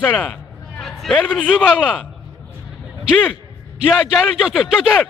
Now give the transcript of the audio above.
Sənə. Elvin üzü bağla. Gir. Gəlir götür, götür.